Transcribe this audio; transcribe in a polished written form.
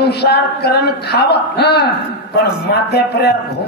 संसार करन खाव। हा। पण माथे पर।